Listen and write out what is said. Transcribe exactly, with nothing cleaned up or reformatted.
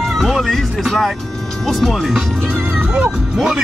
Morley's is like, what's Morley's? Morley's.